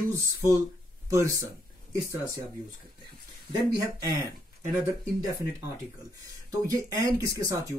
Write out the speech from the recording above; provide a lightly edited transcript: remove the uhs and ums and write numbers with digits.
Useful person, इस तरह से आप यूज करते हैं। Then we have an, another indefinite article. तो ये एन किसके साथ यूज